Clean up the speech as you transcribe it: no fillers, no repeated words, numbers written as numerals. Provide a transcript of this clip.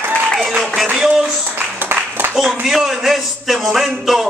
Y lo que Dios unió en este momento.